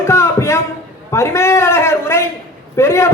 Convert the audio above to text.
தொல்காப்பியம், பரிமேலழகர் உரை, பெரிய.